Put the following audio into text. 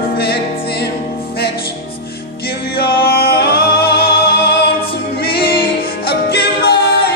Perfect imperfections. Give your all to me. I give my.